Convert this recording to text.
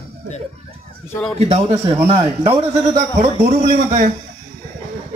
কি ডাউট আছে হনাই? ডাউট আছে তো, তাক ঘৰত গৰু বুলি মাতে।